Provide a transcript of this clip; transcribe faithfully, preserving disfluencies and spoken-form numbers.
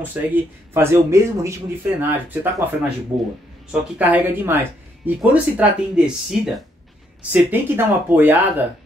Consegue fazer o mesmo ritmo de frenagem, porque você está com uma frenagem boa, só que carrega demais. E quando se trata em descida, você tem que dar uma apoiada.